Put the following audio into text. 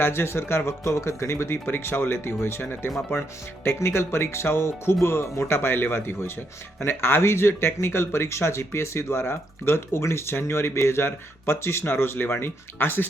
રાજ્ય સરકાર વખતો વખત ઘણી બધી પરીક્ષાઓ લેતી હોય છે અને તેમાં પણ ટેકનિકલ પરીક્ષાઓ ખૂબ મોટા પાયે લેવાતી હોય છે અને આવી જ ટેકનિકલ પરીક્ષા જીપીએસસી દ્વારા ગત 19 જાન્યુઆરી 2025ના રોજ લેવાની.